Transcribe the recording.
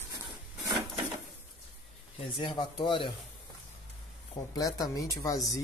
Reservatório completamente vazio.